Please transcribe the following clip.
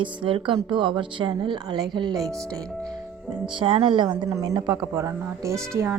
Welcome to our channel Alaigal life style. சேனலில் வந்து நம்ம என்ன பார்க்க போகிறோம்னா, டேஸ்டியான